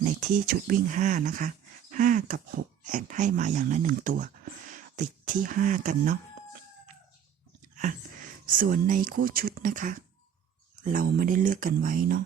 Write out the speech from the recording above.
ในที่ชุดวิ่ง 5 นะคะ 5 กับ 6 แอดให้มาอย่างละ1ตัว ติดที่ 5 กันเนาะ อ่ะส่วนในคู่ชุดนะคะ เราไม่ได้เลือกกันไว้เนาะ